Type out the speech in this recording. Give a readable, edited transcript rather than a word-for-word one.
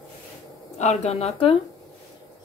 Արգանակը։